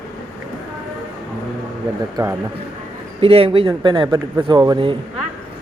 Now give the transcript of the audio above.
บรรยากาศนะ พี่แดงไปไหนไปโซวันนี้ ฮะ?